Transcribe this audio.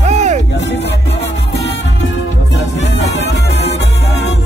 Y así se la llevaban los brasileños de más de 50 años.